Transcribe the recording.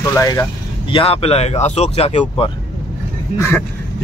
लगेगा, यहाँ पे लगेगा अशोक चा के ऊपर।